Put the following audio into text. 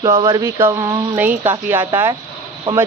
Flower भी कम नहीं, काफ़ी आता है। और मैं।